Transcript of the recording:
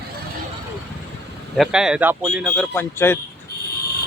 हे काय आहे? दापोली नगर पंचायत.